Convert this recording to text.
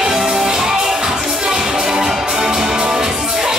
Hey, I just met you. This is crazy.